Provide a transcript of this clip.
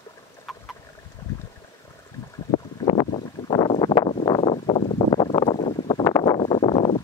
(no speech)